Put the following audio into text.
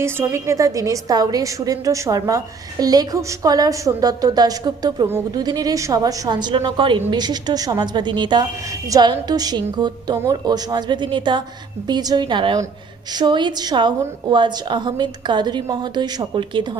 শ্রমিক নেতা দীনেশ তাওড়ে, সুরেন্দ্র শর্মা, লেখক স্কলার সোমদত্ত দাশগুপ্ত প্রমুখ। দুদিনের এই সভার সঞ্চালনা করেন বিশিষ্ট সমাজবাদী নেতা জয়ন্ত সিংহ তোমর ও সমাজবাদী নেতা বিজয় নারায়ণ। শহীদ শাহন ওয়াজ আহমেদ কাদরি মহোদয় সকলকে।